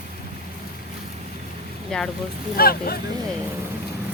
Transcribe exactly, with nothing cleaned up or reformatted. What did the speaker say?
జాడకోసి మూతేస్తే.